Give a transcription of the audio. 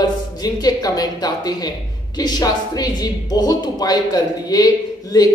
जिनके कमेंट आते हैं कि शास्त्री जी बहुत उपाय कर लिए लेकिन।